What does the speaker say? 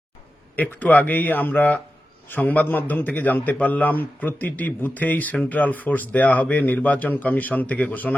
একটু আগেই আমরা সংবাদ মাধ্যম থেকে জানতে পারলাম প্রতিটি বুথেই সেন্ট্রাল ফোর্স দেয়া হবে, নির্বাচন কমিশন থেকে ঘোষণা।